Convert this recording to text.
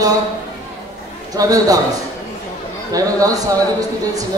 Tribal dance. Tribal dance, Adivasi dance.